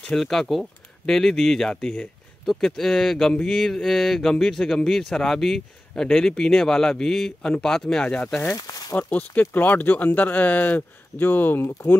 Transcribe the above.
छिलका को डेली दी जाती है। तो गंभीर से गंभीर शराबी डेली पीने वाला भी अनुपात में आ जाता है और उसके क्लॉट जो अंदर जो खून।